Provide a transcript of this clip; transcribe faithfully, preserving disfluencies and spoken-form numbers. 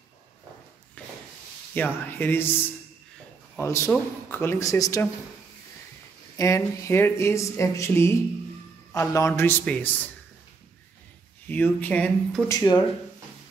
Yeah, here is also cooling system, and here is actually a laundry space. You can put your